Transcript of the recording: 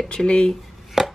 Literally.